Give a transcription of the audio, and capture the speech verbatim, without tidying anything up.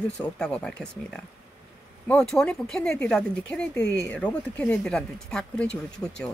수 없다고 밝혔습니다. 뭐 존 F 케네디라든지 케네디, 로버트 케네디라든지 다 그런 식으로 죽었죠.